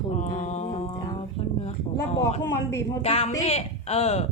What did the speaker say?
อ๋อ เพราะเนื้อเขา แล้วบอกหื้อมันบีบหื้อ กำนี่ เออ